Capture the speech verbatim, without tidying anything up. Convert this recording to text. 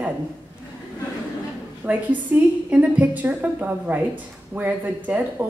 Like you see in the picture above right, where the dead old